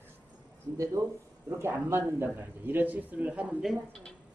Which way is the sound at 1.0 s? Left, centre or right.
Right.